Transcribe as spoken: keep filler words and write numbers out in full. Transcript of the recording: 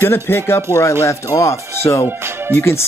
Gonna pick up where I left off, so you can